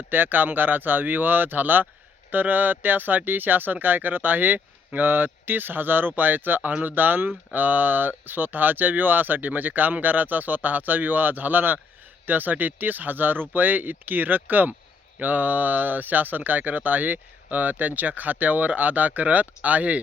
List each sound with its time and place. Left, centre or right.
0.1 s speech: right